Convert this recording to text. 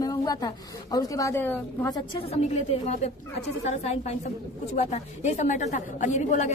हुआ था। और उसके बाद वहाँ से अच्छे से सब निकले थे, वहाँ पे अच्छे से सारा साइन फाइन सब कुछ हुआ था, यही सब मैटर था। और ये भी बोला गया।